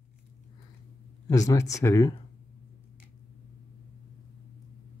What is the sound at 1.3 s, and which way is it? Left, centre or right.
Speech, centre.